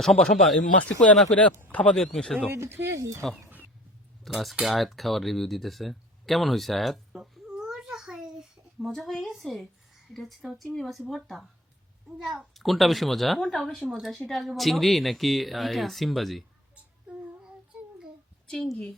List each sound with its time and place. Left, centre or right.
0.0 s speech: centre
1.0 s speech: centre
2.5 s speech: right
2.9 s speech: right
4.2 s speech: centre
4.6 s a sound: centre
8.9 s a woman's voice: centre
18.4 s a woman's voice: centre
18.7 s speech: centre